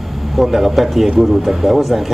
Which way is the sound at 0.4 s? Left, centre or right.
Centre.